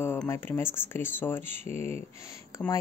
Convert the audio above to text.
Mai primesc scrisori și că mai